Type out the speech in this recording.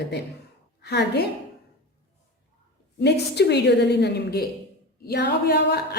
ಹಾಗೆ ನೆಕ್ಸ್ಟ್ ವಿಡಿಯೋದಲ್ಲಿ ನಾನು ನಿಮಗೆ ಯಾವ್ಯಾವ